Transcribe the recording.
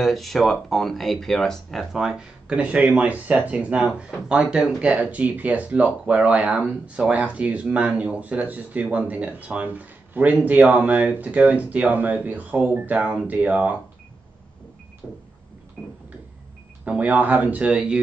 Show up on APRSFI. I'm going to show you my settings now. I don't get a GPS lock where I am, so I have to use manual. So let's just do one thing at a time. We're in DR mode. To go into DR mode, we hold down DR. And we are having to